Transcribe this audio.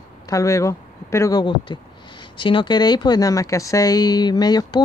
Hasta luego. Espero que os guste. Si no queréis, pues nada más que hacéis medios puntos.